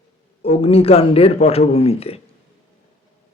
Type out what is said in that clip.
অগ্নিকাণ্ডের পটভূমিতে।